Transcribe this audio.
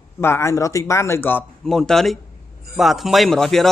បាទអាចមករកទិញបាននៅ God Monitor នេះបាទថ្មី100%